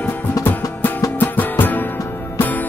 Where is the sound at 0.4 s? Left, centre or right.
Left.